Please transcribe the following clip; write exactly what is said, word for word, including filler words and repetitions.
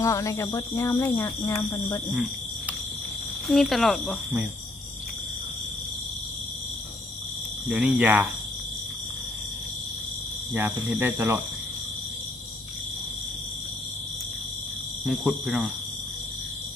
เงาะในกระเบิดงามเลยงามงามเพิ่นเบิด อืม มีตลอดบ่ แม่น เดี๋ยวนี้ยา ยาเป็นเฮ็ดได้ตลอด มังคุดพี่น้อง